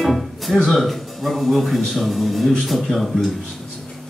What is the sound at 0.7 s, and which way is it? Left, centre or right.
A man's voice, centre.